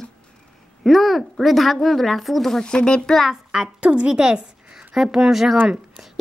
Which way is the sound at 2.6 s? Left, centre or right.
Left.